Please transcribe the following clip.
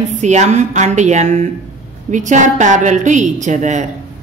M and N which are parallel to each other.